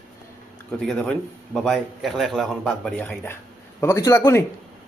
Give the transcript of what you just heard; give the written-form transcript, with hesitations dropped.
গতিকে দেখইন, বাবায় একলা একলা এখন ভাত বাড়িয়া খাইরা। বাবা, কিছু লাগবো নি?